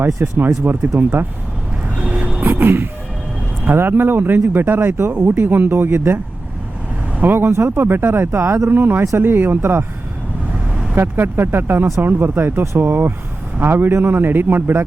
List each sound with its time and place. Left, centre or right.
0.3 s speech: right
2.0 s vehicle: right
2.4 s music: right
3.8 s speech: right
7.2 s speech: right
10.9 s speech: right